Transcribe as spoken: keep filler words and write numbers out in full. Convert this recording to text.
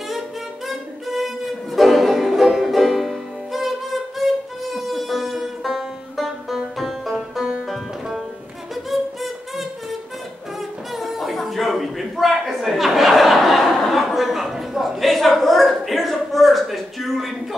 By Jove, he's been practicing. Here's a first. Here's a first. This dueling.